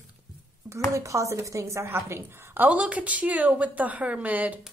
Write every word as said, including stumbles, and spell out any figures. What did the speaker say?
Really positive things are happening. Oh, look at you with the Hermit.